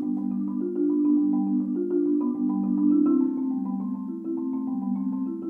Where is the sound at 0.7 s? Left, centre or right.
Centre.